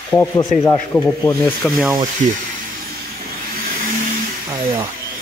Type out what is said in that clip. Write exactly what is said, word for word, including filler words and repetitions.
Qual que vocês acham que eu vou pôr nesse caminhão aqui? Aí, ó.